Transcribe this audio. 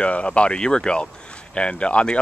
about a year ago. And on the